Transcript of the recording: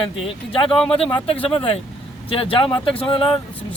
विनंती आहे की ज्या गावामध्ये मातंग समाज आहे, ज्या मातंग समाजाला.